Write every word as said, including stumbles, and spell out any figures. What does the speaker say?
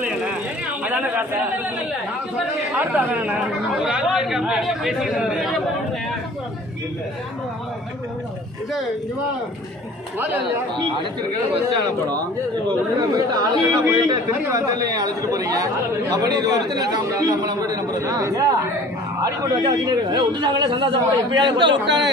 அதானே கார்த்தை வார்த்தை அதானே. அழைச்சிருக்கிறது பஸ் ஸ்டாண்ட் படம். இப்போ உள்ள போயிட்டு ஆளுங்கெல்லாம் போயிட்டு திருப்பி வந்தாலே ஏன் அழைச்சிட்டு போறீங்க? அப்படி இது ஒரிஜினல் சாம்பிள் நம்மள போயிட்டு என்ன பண்றது? ஆடி போட்டு வச்சா வச்சுட்டே இருக்காங்க. விட்டுட்டாங்களே சந்தோஷம். எப்படியாவது கொஞ்சம்.